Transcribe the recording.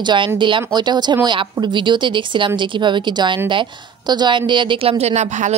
Joint দিলাম। ওইটা হচ্ছে আমি ওই আপুর ভিডিওতে দেখছিলাম যে কিভাবে কি জয়েন্ট দেয়। তো জয়েন্ট দিয়ে দেখলাম যে না ভালো।